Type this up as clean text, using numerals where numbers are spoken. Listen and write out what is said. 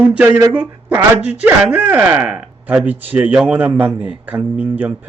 훈장이라고 봐주지 않아. 다비치의 영원한 막내 강민경.